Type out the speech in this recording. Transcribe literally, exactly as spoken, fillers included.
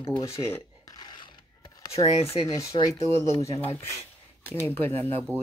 Bullshit. Transcending straight through illusion. Like, psh, you ain't putting up no bullshit.